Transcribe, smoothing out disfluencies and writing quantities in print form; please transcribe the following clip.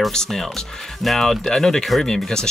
Snails. Now, I know they're Caribbean because the